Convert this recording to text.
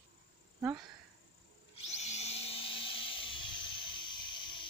No.